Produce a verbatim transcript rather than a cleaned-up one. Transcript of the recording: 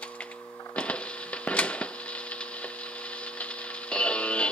(no speech)